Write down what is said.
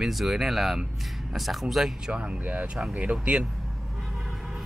Bên dưới này là sạc không dây cho hàng ghế đầu tiên.